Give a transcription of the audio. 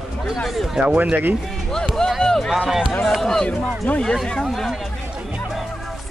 Ya Wendy aquí. No, y ese.